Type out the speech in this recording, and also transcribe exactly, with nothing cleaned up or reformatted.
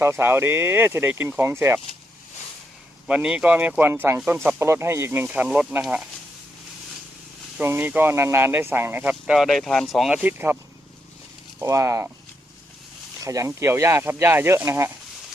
สาวๆเด้จะได้กินของแสบ วันนี้ก็ไม่ควรสั่งต้นสับปะรดให้อีกหนึ่งคันรถนะฮะ ช่วงนี้ก็นานๆได้สั่งนะครับ ก็ได้ทานสองอาทิตย์ครับ เพราะว่า ขยันเกี่ยวหญ้าครับหญ้าเยอะนะฮะ